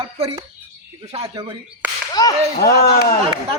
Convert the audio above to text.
Help করি, একটু সাহায্য করি। এই, দাঁড়ান, দাঁড়ান।